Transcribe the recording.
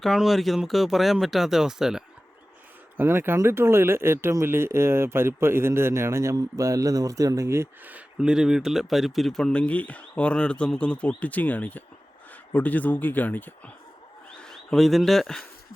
കാണുമായിരിക്കും, നമുക്ക് പറയാൻ പറ്റാത്ത അവസ്ഥയിലാണ്. അങ്ങനെ കണ്ടിട്ടുള്ളതിൽ ഏറ്റവും വലിയ പരിപ്പ് ഇതിന്റെ തന്നെയാണ്. ഞാൻ വല്ല നിവൃത്തിയുണ്ടെങ്കിൽ പുള്ളിയുടെ വീട്ടിൽ പരിപ്പിരിപ്പുണ്ടെങ്കിൽ ഒരെണ്ണം എടുത്ത് നമുക്കൊന്ന് പൊട്ടിച്ചും കാണിക്കാം, പൊട്ടിച്ച് തൂക്കി കാണിക്കാം. അപ്പോൾ ഇതിന്റെ